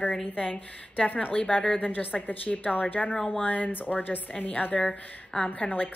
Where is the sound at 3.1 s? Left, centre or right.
Centre.